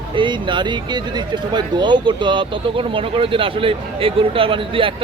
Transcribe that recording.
এই নারীকে যদি সবাই দোয়াও করতো, ততক্ষণ মনে করে যে আসলে এই গরুটা মানে যদি একটা।